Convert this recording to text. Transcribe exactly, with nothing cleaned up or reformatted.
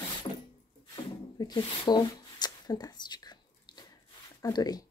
Porque ficou fantástico. Adorei.